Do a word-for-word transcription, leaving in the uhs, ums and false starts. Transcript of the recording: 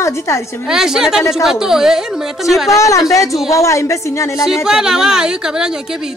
Jitarishe. Eh, shida kuchukua to eh enu mwenye. Shipola mbeju wa wa imbesi nyane la nete. Shipola wa ikabela nyoke.